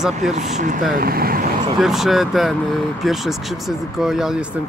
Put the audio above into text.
Za pierwsze skrzypce, tylko ja jestem.